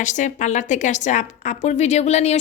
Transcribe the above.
আসছে, পার্লার থেকে আসছে। আপুর ভিডিওগুলো নিয়েও।